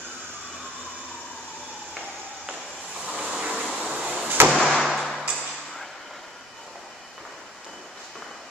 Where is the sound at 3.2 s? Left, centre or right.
Centre.